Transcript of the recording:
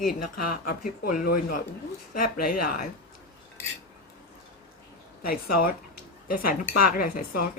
กินนะคะเอาพริกป่นโรยหน่อยอู้แซ่บหลายๆ ใส่ซอส จะใส่น้ำปลาก็ได้ใส่ซอส